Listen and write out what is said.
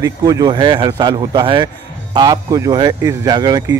को जो है हर साल होता है। आपको जो है इस जागरण की।